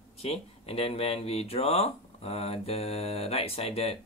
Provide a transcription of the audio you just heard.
Okay, and then when we draw the right-sided